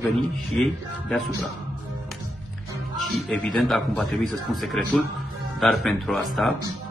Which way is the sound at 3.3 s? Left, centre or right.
Centre.